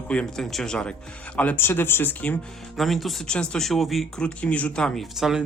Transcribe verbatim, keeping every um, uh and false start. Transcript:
Ten ciężarek. Ale przede wszystkim na miętusy często się łowi krótkimi rzutami. Wcale.